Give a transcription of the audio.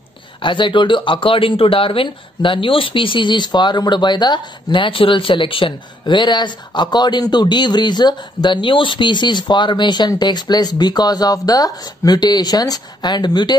As I told you, according to Darwin, the new species is formed by the natural selection. Whereas according to De Vries, the new species formation takes place because of the mutations, and